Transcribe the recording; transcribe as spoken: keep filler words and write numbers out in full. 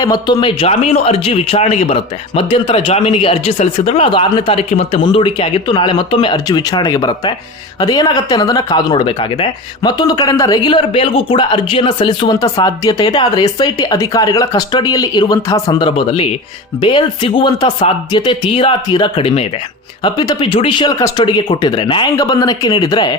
ಮತ್ತೊಮ್ಮೆ ಜಾಮೀನು ಅರ್ಜಿ ವಿಚಾರಣೆಗೆ ಬರುತ್ತೆ. ಮಧ್ಯಂತರ ಜಾಮೀನಿಗೆ ಅರ್ಜಿ ಸಲ್ಲಿಸಿದ್ರಲ್ಲ, ಅದು ಆರನೇ ತಾರೀಕಿಗೆ ಮತ್ತೆ ಮುಂದೂಡಿಕೆ ಆಗಿತ್ತು. ನಾಳೆ ಮತ್ತೊಮ್ಮೆ ಅರ್ಜಿ ವಿಚಾರಣೆಗೆ ಬರುತ್ತೆ. ಅದೇನಾಗುತ್ತೆ ಅನ್ನೋದನ್ನ ಕಾದು ನೋಡಬೇಕಾಗಿದೆ. ಮತ್ತೊಂದು ಕಡೆಯಿಂದ ರೆಗ್ಯುಲರ್ ಬೇಲ್ಗೂ ಕೂಡ ಅರ್ಜಿಯನ್ನು ಸಲ್ಲಿಸುವಂತ ಸಾಧ್ಯತೆ ಇದೆ. ಆದರೆ S I T ಅಧಿಕಾರಿಗಳ ಕಸ್ಟಡಿಯಲ್ಲಿ ಇರುವಂತಹ ಸಂದರ್ಭದಲ್ಲಿ ಬೇಲ್ ಸಿಗುವಂತ ಸಾಧ್ಯತೆ ತೀರಾ ತೀರಾ ಕಡಿಮೆ ಇದೆ. ಅಪ್ಪಿತಪ್ಪಿ ಜುಡಿಷಿಯಲ್ ಕಸ್ಟಡಿಗೆ ಕೊಟ್ಟಿದ್ರೆ, ನ್ಯಾಯಾಂಗ ಬಂಧನಕ್ಕೆ ನೀಡಿದ್ರೆ.